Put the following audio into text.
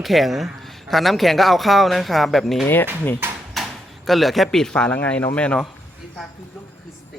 แข็งถ้าน้ำแข็งก็เอาเข้านะครับแบบนี้นี่ ก็เหลือแค่ปิดฝาละไงเนาะแม่เนาะ ปิดฝาคือลงคือสเต